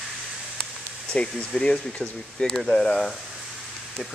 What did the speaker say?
Take these videos because we figure that they